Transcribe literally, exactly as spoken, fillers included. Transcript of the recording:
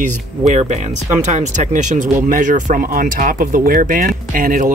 These wear bands. Sometimes technicians will measure from on top of the wear band and it'll